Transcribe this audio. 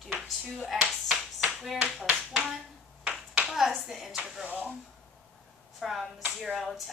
Do 2x squared plus 1 plus the integral from 0 to